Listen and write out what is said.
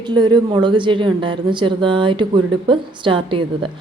വീട്ടിലൊരു മുളക് ചെടി ഉണ്ടായിരുന്നു, ചെറുതായിട്ട് കുരുടിപ്പ് സ്റ്റാർട്ട് ചെയ്തത്.